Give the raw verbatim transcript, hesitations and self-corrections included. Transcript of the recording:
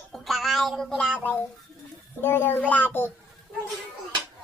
Nagkakain ng tinapay. Dudong bulati.